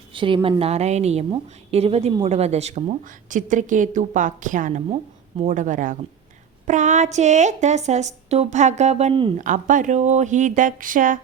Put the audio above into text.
శ్రీమన్నారాయణీయము 23వ దశకము చిత్రకేతుపాఖ్యానము 3వ రాగం. ప్రాచేతసస్తు భగవన్ అపరోహి దక్ష.